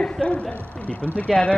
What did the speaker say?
Keep them together.